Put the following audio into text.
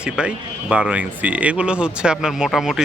By 12 ইঞ্চি। এগুলো হচ্ছে আপনার মোটামুটি।